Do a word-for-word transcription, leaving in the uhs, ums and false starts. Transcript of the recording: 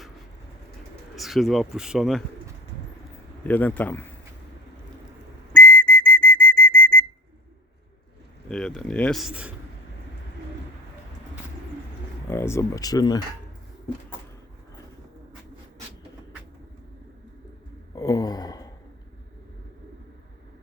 Skrzydła opuszczone. Jeden tam. Jeden jest. A zobaczymy. O.